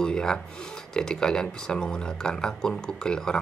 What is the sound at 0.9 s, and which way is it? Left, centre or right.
Speech, centre.